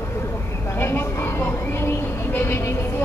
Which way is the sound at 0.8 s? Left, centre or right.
Left.